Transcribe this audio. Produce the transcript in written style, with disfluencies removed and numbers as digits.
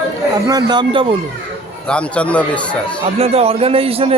আপনার নামটা বলুন। রামচন্দ্র বিশ্বাস। আপনাদের অর্গানাইজেশনের।